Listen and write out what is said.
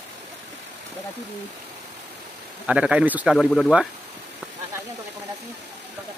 Ada KKN Wisuska 2022. Nah, ini untuk rekomendasi.